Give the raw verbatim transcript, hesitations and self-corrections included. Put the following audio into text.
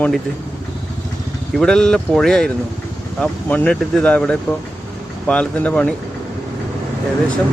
വേണ്ടിയിട്ട്. ഇവിടെ എല്ലാം പുഴയായിരുന്നു. ആ മണ്ണിട്ടിട്ട് ഇതാ ഇവിടെ ഇപ്പോൾ പാലത്തിന്റെ പണി ഏകദേശം.